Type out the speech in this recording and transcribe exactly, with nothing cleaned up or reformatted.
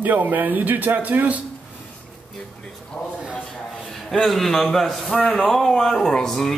Yo, man, you do tattoos? Yeah, please. This is my best friend in all wide world.